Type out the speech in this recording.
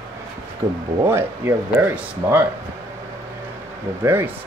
Good boy. You're very smart. You're very smart.